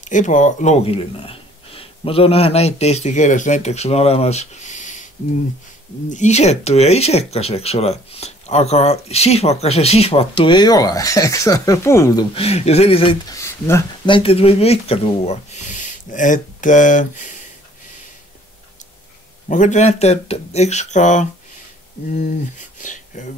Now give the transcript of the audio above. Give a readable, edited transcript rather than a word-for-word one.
Ebaloogiline. Ma toon ühe näite eesti keeles, näiteks on olemas isetu ja isekas, eks ole, aga sihvakas ja sihvatu ei ole, eks ole, puudub. Ja selliseid näiteid võib ju ikka tuua. Et ma kujutan ette, et eks ka.